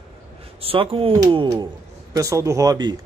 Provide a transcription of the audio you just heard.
Só que o pessoal do hobby